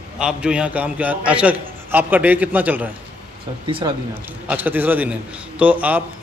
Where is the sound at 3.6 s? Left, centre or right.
Centre.